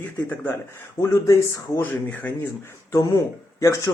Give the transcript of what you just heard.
Бігти і так далі. У людей схожий механізм. Тому, якщо